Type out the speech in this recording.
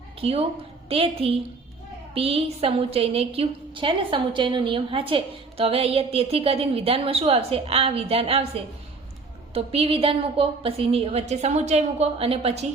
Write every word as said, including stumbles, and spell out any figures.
ક્યુ. તેથી પી સમુચયને ક્યુ છે ને સમુચયનો નિયમ? હા, છે. તો હવે અહીંયા તેથી કરીને વિધાનમાં શું આવશે? આ વિધાન આવશે. તો પી વિધાન મૂકો, પછી વચ્ચે સમુચય મૂકો અને પછી.